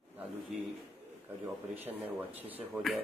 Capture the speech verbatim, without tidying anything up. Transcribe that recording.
लालू जी का जो ऑपरेशन है वो अच्छे से हो जाए।